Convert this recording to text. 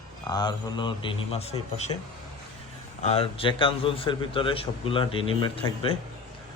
আর হলো ডেনিম আছে এই পাশে। আর জ্যাক অ্যান্ড জোন্সের ভিতরে সবগুলা ডেনিমের থাকবে।